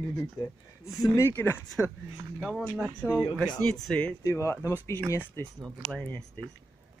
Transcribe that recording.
Minutě. Smyk na celou vesnici, ty vole, nebo spíš městys, no tohle je městys.